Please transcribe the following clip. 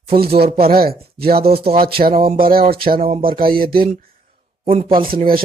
Full जोर पर है। जी हाँ दोस्तों, आज 6 नवंबर है और 6 नवंबर का ये दिन उन पल्स निवेशक।